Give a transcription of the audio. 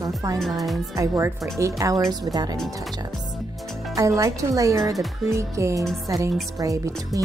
Or fine lines. I wore it for 8 hours without any touch-ups. I like to layer the pre-game setting spray between.